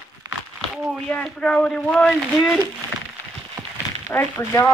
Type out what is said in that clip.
Oh yeah, I forgot what it was, dude. I forgot.